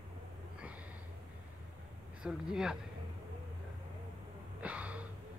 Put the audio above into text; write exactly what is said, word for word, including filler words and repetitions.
Сорок девятый.